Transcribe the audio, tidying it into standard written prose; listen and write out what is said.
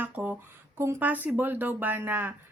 Ako kung possible daw ba na